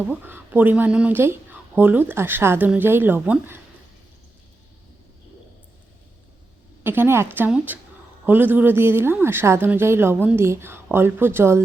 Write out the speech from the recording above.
পরিমাণ অনুযায়ী হলুদ আর স্বাদ অনুযায়ী লবণ। এখানে 1 চামচ হলুদ গুঁড়ো দিয়ে দিলাম আর স্বাদ অনুযায়ী লবণ দিয়ে অল্প জল।